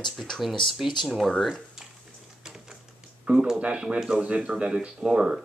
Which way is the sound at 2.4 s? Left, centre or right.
Centre.